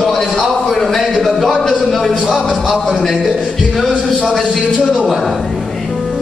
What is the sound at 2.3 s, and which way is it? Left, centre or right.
Speech, centre.